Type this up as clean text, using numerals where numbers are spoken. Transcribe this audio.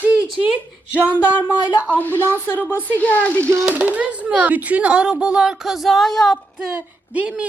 İçin jandarmayla ambulans arabası geldi, gördünüz mü? Bütün arabalar kaza yaptı. Değil mi?